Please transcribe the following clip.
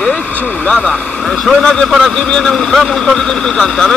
¡Qué chulada! Me suena que por aquí viene un tramo un poquitín picante. A ver.